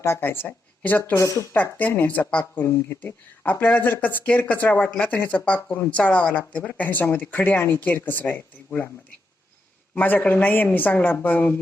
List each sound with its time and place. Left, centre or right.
0.0 s speech: left
1.1 s speech: left
1.5 s speech: left
9.9 s speech: centre